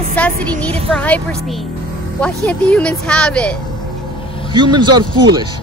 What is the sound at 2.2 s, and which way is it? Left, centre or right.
Speech, centre.